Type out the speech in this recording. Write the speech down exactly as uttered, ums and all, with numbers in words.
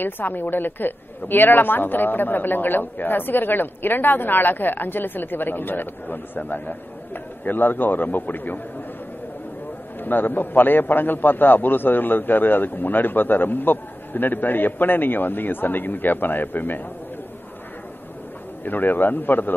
மயில்சாமி உடலுக்கு ஏராளமான திரைப்பட பிரபலங்களும் ரசிகர்களும் இரண்டாவது நாளாக அஞ்சலி செலுத்தி வருகின்றனர். இடத்துக்கு வந்து சேர்ந்தாங்க. எல்லாருக்கும் அவர் ரொம்ப பிடிக்கும். நான் ரொம்ப பழைய படங்கள் பார்த்தா அபூர்வ சகோதரர்கள் இருக்காரு, அதுக்கு முன்னாடி பார்த்தா ரொம்ப பின்னாடி பின்னாடி எப்பனே நீங்கள் வந்தீங்க சென்னைக்குன்னு கேட்பேன் நான் எப்பயுமே. என்னுடைய ரன் படத்தில்.